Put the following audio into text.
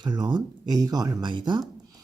결론 A가 얼마이다?